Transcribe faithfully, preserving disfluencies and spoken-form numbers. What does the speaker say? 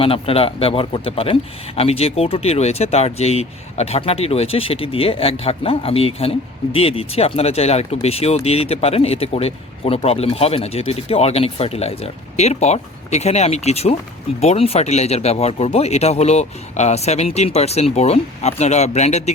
আপনারা ব্যবহার করতে পারেন। আমি যে কৌটোটি রয়েছে তার যেই ঢাকনাটি রয়েছে সেটি দিয়ে এক ঢাকনা আমি এখানে দিয়ে দিচ্ছি। আপনারা চাইলে আরেকটু বেশিও দিয়ে দিতে পারেন, এতে করে কোনো প্রবলেম হবে না, যেহেতু এটি একটি অর্গানিক ফার্টিলাইজার। এরপর এখানে আমি কিছু বোরন ফার্টিলাইজার ব্যবহার করব। এটা হলো seventeen percent boron. আপনারা ব্র্যান্ডের দিকে।